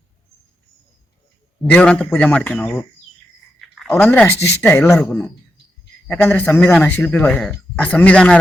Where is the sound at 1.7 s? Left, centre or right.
Centre.